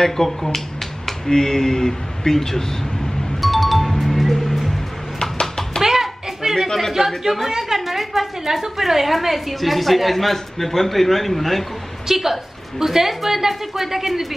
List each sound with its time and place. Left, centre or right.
0.0 s speech: centre
3.3 s music: centre
5.2 s a sound: left
5.8 s a sound: centre
7.1 s a woman's voice: centre
12.1 s a woman's voice: centre